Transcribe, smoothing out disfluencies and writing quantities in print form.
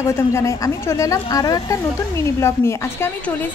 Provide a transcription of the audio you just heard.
স্বাগতম জানাই। আমি চলে এলাম আরও একটা নতুন মিনি ব্লগ নিয়ে। আজকে আমি চলে